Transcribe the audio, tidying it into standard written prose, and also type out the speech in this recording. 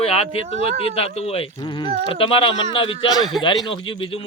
આ થતું હોય, તે થતું હોય, પણ તમારા મનના વિચારો સુધારી નાખજો. બીજું.